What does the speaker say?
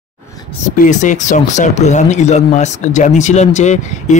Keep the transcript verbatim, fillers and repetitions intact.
Space x সংস্থার প্রধান Elon Musk জানিয়েছিলেন যে।